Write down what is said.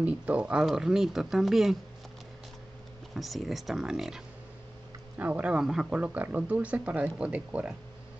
Bonito adornito también, así de esta manera. Ahora vamos a colocar los dulces para después decorar.